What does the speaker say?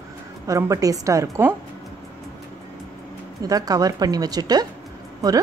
ரொம்ப டேஸ்ட்டாக இருக்கும். இதை கவர் பண்ணி வச்சுட்டு ஒரு